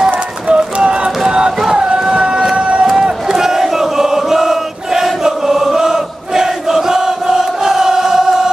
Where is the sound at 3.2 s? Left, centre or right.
Centre.